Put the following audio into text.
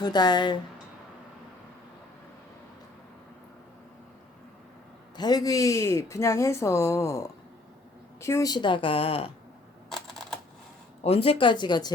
2달. 다육이 분양해서 키우시다가 언제까지가